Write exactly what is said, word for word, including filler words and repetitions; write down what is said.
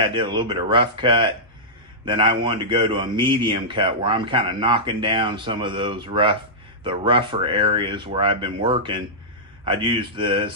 I did a little bit of rough cut. Then I wanted to go to a medium cut where I'm kind of knocking down some of those rough, the rougher areas where I've been working. I'd use the